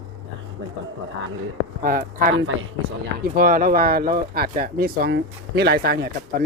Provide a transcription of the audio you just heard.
เบิ่งก่อนตัวทานหรือ ท่าน ไฟมีสองอย่าง อีพอเราว่าเราอาจจะมีหลายสาเหตุครับตอน